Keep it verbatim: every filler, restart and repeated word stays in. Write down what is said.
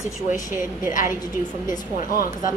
Situation that I need to do from this point on, 'cause I